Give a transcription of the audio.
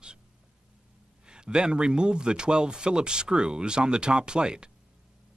Then remove the 12 Phillips screws on the top plate.